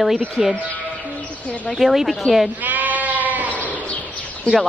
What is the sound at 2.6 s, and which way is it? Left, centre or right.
Sheep, right.